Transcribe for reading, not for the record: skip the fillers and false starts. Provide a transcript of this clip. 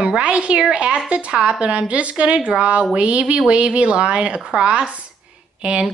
I'm right here at the top, and I'm just going to draw a wavy, wavy line across and